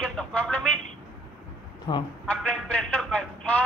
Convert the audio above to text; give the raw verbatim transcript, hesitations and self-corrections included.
The problem is Thumb. Applying pressure by thumb.